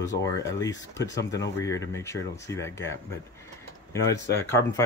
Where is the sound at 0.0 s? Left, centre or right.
Centre.